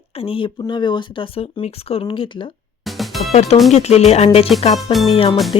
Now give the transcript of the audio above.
आणि हे पुन्हा व्यवस्थित असं मिक्स करून घेतलं. परतवून घेतलेले अंड्याचे काप पण मी यामध्ये.